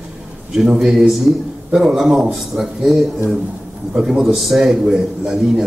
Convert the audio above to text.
Genovesi, però la mostra che in qualche modo segue la linea